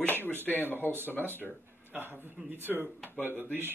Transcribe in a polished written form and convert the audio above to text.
Wish you were staying the whole semester. Me too. But at least.